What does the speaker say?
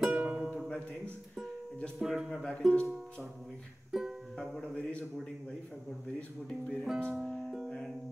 I'm going to put my things and just put it in my back and just start moving. I've got a very supporting wife, I've got very supporting parents, and.